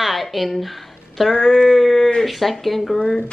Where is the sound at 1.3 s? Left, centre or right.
Left.